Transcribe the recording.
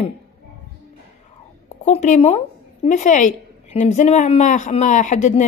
Complément المفاعيل، حنا مازال ما حددنا.